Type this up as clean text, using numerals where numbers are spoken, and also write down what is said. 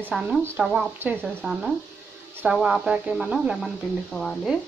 Stove off చేసేసాను. Stove ఆపాకే మనం lemon పిండుకోవాలి.